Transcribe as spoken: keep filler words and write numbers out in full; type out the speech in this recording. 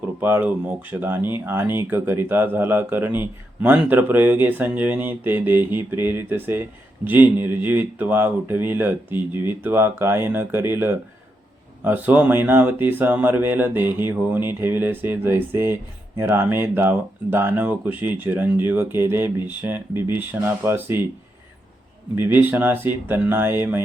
कृपाळू मोक्षदानी आणिक करिता झाला करणी. मंत्र प्रयोगे संजीवनी ते देही प्रेरितसे. जी निर्जीवित्वा उठविल ती जीवित्वा काय न करील. असो मैनावती समरवेल देही होऊनी ठेविलेसे. जैसे रामे दाव दानवकुशी चिरंजीव केले भीष बिभीषणापासी बिभीषणासी तन्नाये.